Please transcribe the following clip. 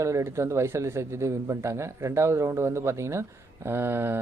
Colour எடுத்து வந்து Vaishali Satyadev win பண்ணிட்டாங்க. ரெண்டாவது ரவுண்டு வந்து பார்த்தீங்கன்னா.